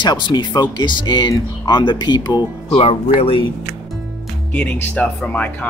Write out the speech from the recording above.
Helps me focus in on the people who are really getting stuff from my content.